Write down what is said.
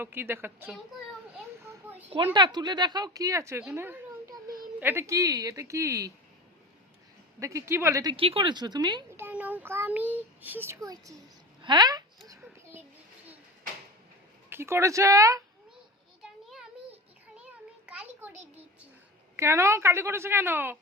কি দেখাচ্ছ? কোনটা তুলে দেখাও, কি আছে এখানে? এটা কি? এটা কি? এটা কি বলে? এটা কি করেছো তুমি? এটা নৌকা আমি শেষ করেছি। হ্যাঁ, শেষ করে ফেলে দিয়েছি। কি করেছো? আমি এটা নিয়ে আমি এখানে আমি কালি করে দিয়েছি। কেন কালি করেছো কেন?